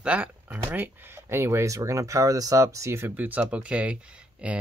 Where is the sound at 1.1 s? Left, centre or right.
Right.